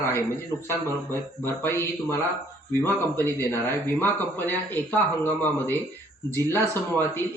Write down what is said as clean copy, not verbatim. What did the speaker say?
आहे. म्हणजे नुकसान भरपाई ही तुम्हाला विमा कंपनी देणार आहे. विमा कंपन्या एका हंगामामध्ये जिल्हा समूहातील.